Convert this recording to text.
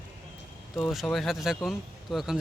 তো সবাই সাথে থাকুন। তো এখন।